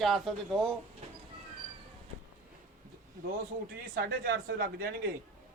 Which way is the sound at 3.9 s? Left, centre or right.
Right.